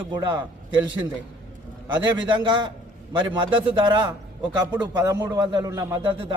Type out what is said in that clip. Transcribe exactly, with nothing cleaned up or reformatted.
కూడా తెలిసిందే. అదేవిధంగా మరి మద్దతు ధర ఒకప్పుడు పదమూడు వందలు ఉన్న మద్దతు ధర.